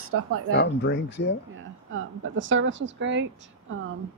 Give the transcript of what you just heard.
Stuff like that. Fountain drinks, yeah. Yeah, but the service was great.